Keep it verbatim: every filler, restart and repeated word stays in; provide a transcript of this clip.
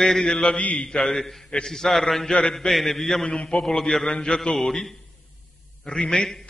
Della vita e, e si sa arrangiare bene, viviamo in un popolo di arrangiatori, rimette.